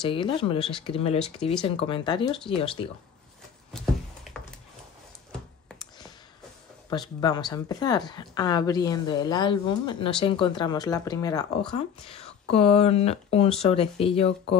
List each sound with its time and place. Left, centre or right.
0.0 s speech: centre
3.7 s a sound: centre
6.9 s speech: centre